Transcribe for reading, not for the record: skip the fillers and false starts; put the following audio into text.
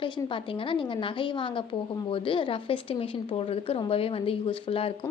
பார்த்தீங்கன்னா நீங்கள் நகை வாங்க போகும்போது ரஃப் எஸ்டிமேஷன் போடுறதுக்கு ரொம்பவே வந்து யூஸ்ஃபுல்லாக இருக்கும்.